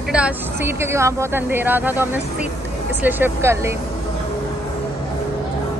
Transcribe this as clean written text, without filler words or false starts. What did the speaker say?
Seat क्योंकि वहाँ बहुत अंधेरा था तो हमने सीट इसलिए शिफ्ट कर ली।